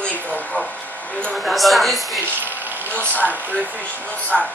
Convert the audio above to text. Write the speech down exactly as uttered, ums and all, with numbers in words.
Wey e for come. You no understand. Because this fish, no sand, crayfish, no sand.